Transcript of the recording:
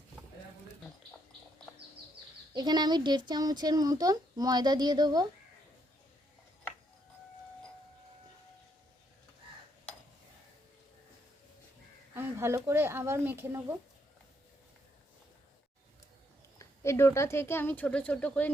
এখানে আমি 1.5 চামচের মতন ময়দা দিয়ে দেবো। আমি ভালো করে আবার মেখে নেব। এই ডোটা থেকে আমি ছোট ছোট করে।